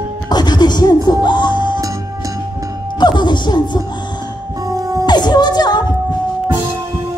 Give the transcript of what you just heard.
怪他的线索，怪他的线索，你是我叫。